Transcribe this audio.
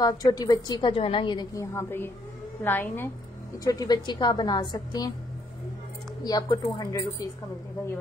आप छोटी बच्ची का जो है ना, ये देखिए यहाँ पर ये लाइन है, ये छोटी बच्ची का आप बना सकती हैं। ये आपको 200 रुपीज़ का मिल जाएगा ये।